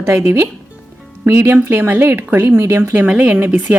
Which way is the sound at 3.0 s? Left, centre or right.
Right.